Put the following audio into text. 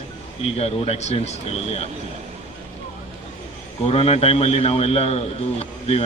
ಈಗ ರೋಡ್ ಆಕ್ಸಿಡೆಂಟ್ಸ್ಗಳಲ್ಲಿ ಆಗ್ತಿದೆ. ಕೊರೋನಾ ಟೈಮಲ್ಲಿ ನಾವೆಲ್ಲ ಇದು.